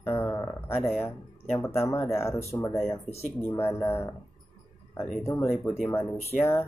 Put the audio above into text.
Ada ya. Yang pertama ada arus sumber daya fisik, di mana hal itu meliputi manusia,